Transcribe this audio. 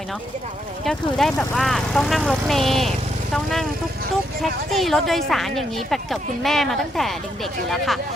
เนาะ ก็คือได้แบบว่าต้องนั่งรถเมล์ต้องนั่งตุ๊กตุ๊กแท็กซี่รถโดยสารอย่างนี้ไปกับคุณแม่มาตั้งแต่เด็กๆอยู่แล้วค่ะ